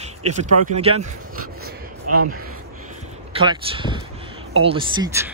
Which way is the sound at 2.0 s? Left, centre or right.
Right.